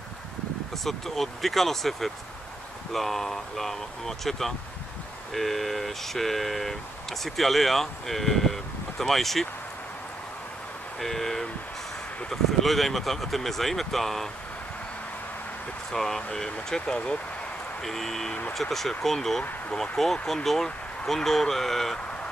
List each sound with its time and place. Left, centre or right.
0.8 s speech: centre
11.0 s speech: centre
12.5 s speech: centre
15.9 s speech: centre
17.8 s speech: centre